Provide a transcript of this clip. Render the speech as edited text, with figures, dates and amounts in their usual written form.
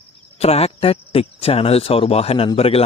Tractor tech channel சார்பாக நண்பர்கள்.